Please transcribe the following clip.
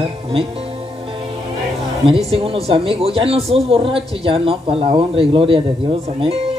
Amén. Me dicen unos amigos, ya no sos borracho, ya no, para la honra y gloria de Dios, amén.